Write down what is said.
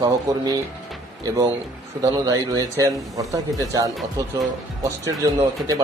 সহকর্মী এবং সুধানুধ্যায়ী রয়েছেন, ভর্তা খেতে চান অথচ কষ্টের জন্য খেতে।